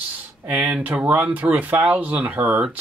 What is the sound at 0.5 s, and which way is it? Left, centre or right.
Speech, right.